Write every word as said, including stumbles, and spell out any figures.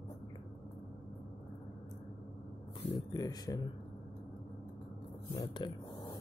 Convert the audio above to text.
Application method.